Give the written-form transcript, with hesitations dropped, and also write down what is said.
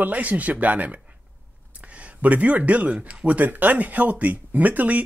Relationship dynamic. But if you're dealing with an unhealthy, mentally